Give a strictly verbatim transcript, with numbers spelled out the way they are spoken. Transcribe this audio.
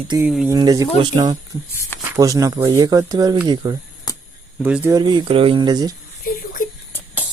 তুই ইংরেজি প্রশ্ন প্রশ্ন ইয়ে করতে পারবি কি করে, বুঝতে পারবি কি করে ওই ইংরেজির? লোকে।